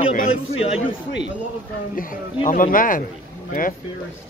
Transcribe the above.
You're about free. Are you free? Yeah, I'm a man. Yeah.